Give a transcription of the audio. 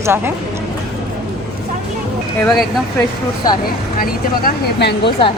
आहे. हे बघा, एकदम फ्रेश फ्रुट्स आहे आणि इथे बघा, हे मँगोज आहे.